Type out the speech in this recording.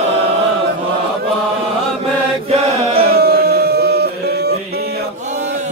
बाबा मैं।